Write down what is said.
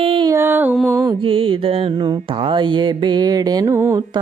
ಮುಗಿದನು. ತಾಯೆ ಬೇಡೆನು.